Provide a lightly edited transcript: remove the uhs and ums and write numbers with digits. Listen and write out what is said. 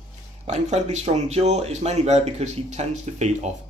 That incredibly strong jaw is mainly there because he tends to feed off